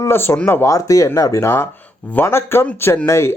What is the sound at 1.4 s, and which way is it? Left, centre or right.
Speech, left.